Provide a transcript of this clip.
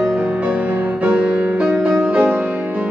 (no speech)